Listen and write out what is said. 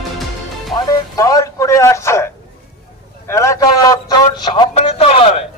অনেকবার করে আসছে এলাকার লোকজন সম্মিলিতভাবে।